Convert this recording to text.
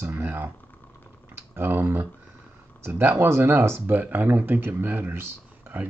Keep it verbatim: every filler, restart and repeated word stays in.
Somehow. Um, so that wasn't us, but I don't think it matters. I